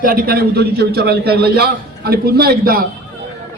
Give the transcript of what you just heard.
त्या ठिकाणी उद्धवजीच्या विचाराला करायला या आणि पुन्हा एकदा.